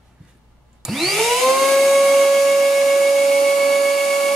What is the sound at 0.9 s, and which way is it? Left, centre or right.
Vacuum cleaner, centre.